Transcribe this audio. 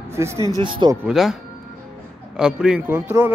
Se stinge stopul, da? Aprind control.